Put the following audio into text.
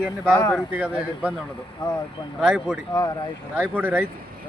ఇవన్నీ బాగా పెరుగుతాయి కదా, ఇబ్బంది ఉండదు. ఇబ్బంది. రాయపూడి. రాయపూడి. రాయపూడి రైతు.